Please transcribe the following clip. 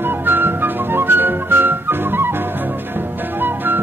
(no speech)